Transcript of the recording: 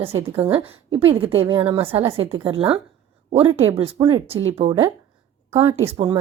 சேர்த்துக்கோங்க. இப்போ இதுக்கு தேவையான மசாலா சேர்த்துக்கலாம். 1 table spoon red chilli powder, 1/4 teaspoon.